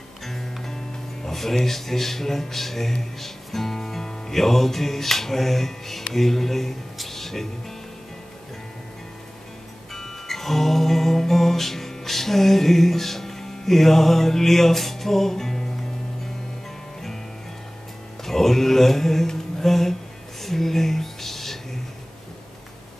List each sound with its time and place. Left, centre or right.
0.2 s music: centre
1.2 s speech: centre
9.9 s music: centre
18.2 s mantra: centre
20.4 s a sound: centre